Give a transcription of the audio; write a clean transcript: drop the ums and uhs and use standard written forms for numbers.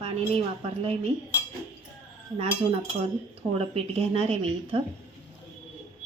पाणी नाही वापरलं आहे मी, पण अजून आपण थोडं पीठ घेणार आहे मी इथं.